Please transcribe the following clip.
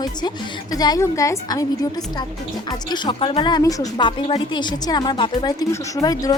হয়েছে। তো যাই হোক গাইস, আমি ভিডিওটা স্টার্ট করছি। আজকে সকালবেলা আমি বাপের বাড়িতে এসেছি, আর আমার বাপের বাড়ি থেকে শ্বশুরবাড়ির দূরত্ব।